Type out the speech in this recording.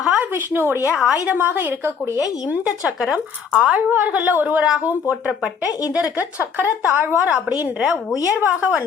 மகாவிஷ்ணுவுடைய ஆயுதமாக இருக்கக்கூடிய இந்த சக்கரம் ஆழ்வார்கள்ல ஒருவராகவும் போற்றப்பட்டு இதற்கு சக்கரத்தாழ்வார் அப்படின்ற உயர்வாக.